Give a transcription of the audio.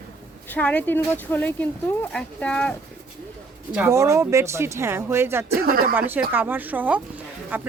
3.5 গজ হলেই কিন্তু একটা বড় বেডশিট হ্যাঁ হয়ে যাচ্ছে, দুইটা বালিশের কাভার সহ।